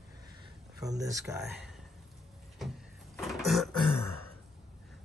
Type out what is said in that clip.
From this guy.